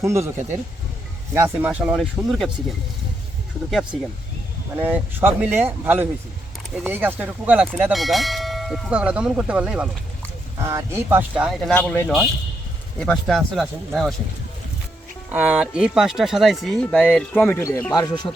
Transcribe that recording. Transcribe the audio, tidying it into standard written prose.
সৌন্দর্য ক্ষেতের গাছে মাশাআল্লাহ অনেক সুন্দর ক্যাপসিকাম, শুধু ক্যাপসিকাম মানে সব মিলে ভালো হয়েছে। এই যে এই গাছটা একটু পোকা লাগছে, লেদা পোকা, এই পোকাগুলো দমন করতে পারলেই ভালো। আর এই পাশটা, এটা না বললেই নয়, এই পাশটা চলে আসেন ভাই, আসেন। আর এই পাশটা সাজাইছি ভাইয়ের টমেটো দিয়ে 1200।